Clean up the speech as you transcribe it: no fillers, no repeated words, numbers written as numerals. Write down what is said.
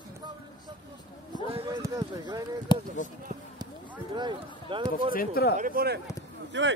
Играй, не излезна, играй, не излезна. Играй. Дай на В центъра. Айде, Боре. Отивай.